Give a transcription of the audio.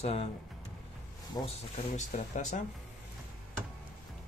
Vamos a sacar nuestra taza.